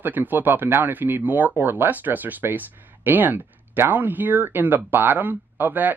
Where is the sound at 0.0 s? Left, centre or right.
Right.